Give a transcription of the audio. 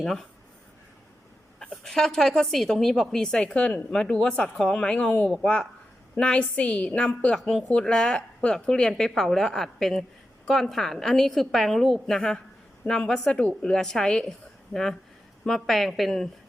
เนาะ ถ้าใช้ข้อ 4 ตรงนี้บอกรีไซเคิลมาดูว่าสอดคล้องไหมงองูบอกว่า นายสี่นำเปลือกมังคุดและเปลือกทุเรียนไปเผาแล้วอัดเป็นก้อนถ่าน อันนี้คือแปลงรูปนะคะนำวัสดุเหลือใช้นะ มาแปลงเป็น